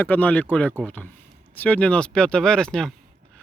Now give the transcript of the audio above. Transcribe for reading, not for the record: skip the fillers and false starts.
На каналі Коля Ковтун. Сьогодні у нас 5 вересня.